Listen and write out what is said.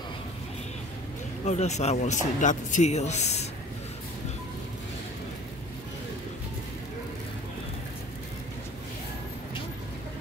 Oh, that's what I want to see, Dr. Teal's.